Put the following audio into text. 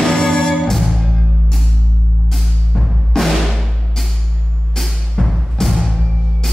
(no speech)